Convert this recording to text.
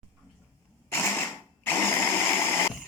(no speech)